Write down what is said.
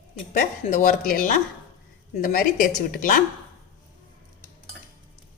இப்போ இந்த ஓரத்துல எல்லாம் இந்த மாதிரி தேய்ச்சி விட்டுக்கலாம்.